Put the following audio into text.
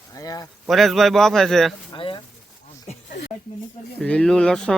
પરેશભાઈ બાફે છે. લીલું લસણ.